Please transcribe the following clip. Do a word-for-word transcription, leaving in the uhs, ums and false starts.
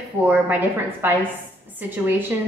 For my different spice situations.